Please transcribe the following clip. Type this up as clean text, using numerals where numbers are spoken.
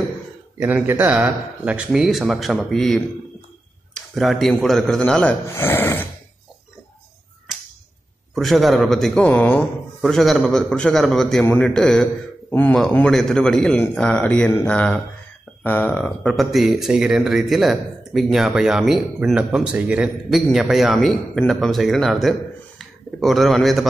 என்னன்னு கேட்டால் லக்ஷ்மி சமக்ஷமபி, பிராட்டியும் கூட இருக்கிறதுனால புருஷகார பிரபத்திக்கும் புருஷகார பிரபத்தியை முன்னிட்டு உம்முடைய திருவடியில் அடியேன் பிரபத்தி செய்கிறேன்ற ரீதியில் விஜ்ஞாபயாமி விண்ணப்பம் செய்கிறேன். விஜ்ஞபயாமி விண்ணப்பம் செய்கிறேன். அடுத்து இப்போ ஒரு தடவை அன்வயத்தை.